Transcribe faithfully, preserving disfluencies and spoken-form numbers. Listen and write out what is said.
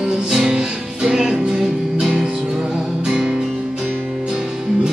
Family is rough.